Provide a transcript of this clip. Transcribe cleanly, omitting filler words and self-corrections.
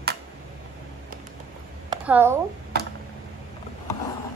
Pull.